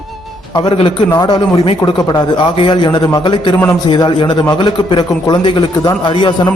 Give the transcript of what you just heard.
அவர்களுக்கு நாடாளும் உரிமை கொடுக்கப்படாது. ஆகையால் எனது மகளை திருமணம் செய்தால் எனது மகளுக்கு பிறக்கும் குழந்தைகளுக்கு தான் அரியாசனம்.